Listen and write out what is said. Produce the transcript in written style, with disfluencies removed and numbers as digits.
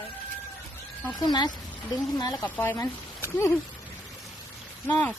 เอาขึ้นมา ดึงขึ้นมาแล้วก็ปล่อยมัน น้อง